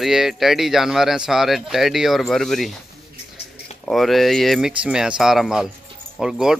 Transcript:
ये टैडी जानवर हैं सारे, टैडी और बर्बरी, और ये मिक्स में है सारा माल। और गोट।